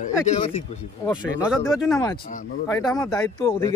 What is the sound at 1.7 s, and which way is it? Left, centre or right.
Speech, centre.